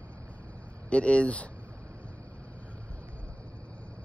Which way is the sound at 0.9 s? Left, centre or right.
Left.